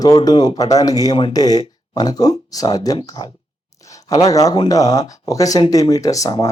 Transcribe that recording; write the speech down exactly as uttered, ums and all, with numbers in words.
Road పటాన్ని గీయమంటే మనకు సాధ్యం కాదు. అలా కాకుండా ఒక సెంటీమీటర్ సమానం.